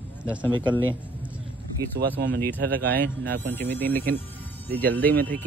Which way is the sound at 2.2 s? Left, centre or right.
Right.